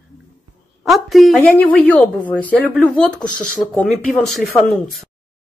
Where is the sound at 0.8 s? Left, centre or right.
Centre.